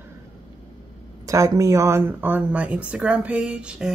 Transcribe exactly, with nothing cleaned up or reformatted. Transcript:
Tag me on, on my Instagram page.